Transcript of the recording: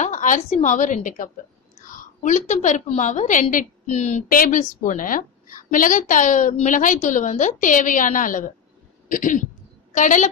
அரிசி மாவு 2 கப்பு, உளுத்தம் பருப்பு மாவு 2 டேபிள் ஸ்பூனு, மிளகாய்த்தூள் வந்து தேவையான அளவு, கடலை.